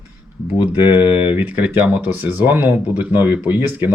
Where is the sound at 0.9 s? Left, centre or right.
Right.